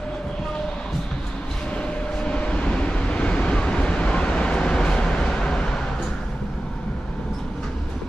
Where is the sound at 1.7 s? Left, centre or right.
Left.